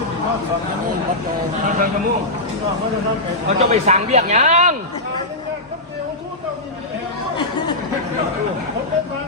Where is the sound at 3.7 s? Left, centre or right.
Centre.